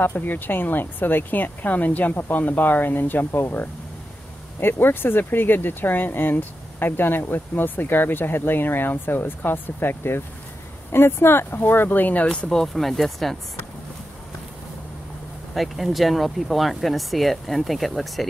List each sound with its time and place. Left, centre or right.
0.3 s speech: left; by 12.6 s centre
12.6 s speech: centre
15.5 s speech: centre